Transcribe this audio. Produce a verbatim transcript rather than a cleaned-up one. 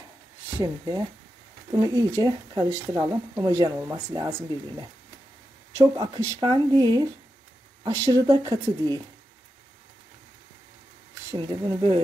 Şimdi bunu iyice karıştıralım. Homojen olması lazım birbirine. Çok akışkan değil, aşırı da katı değil. Şimdi bunu böyle.